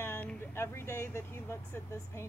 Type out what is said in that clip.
And every day that he looks at this painting,